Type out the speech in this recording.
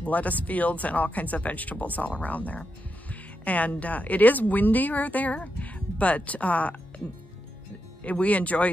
Lettuce fields and all kinds of vegetables all around there. And it is windier there, but we enjoyed